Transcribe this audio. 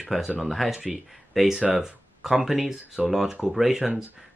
Person on the high street. They serve companies, so large corporations.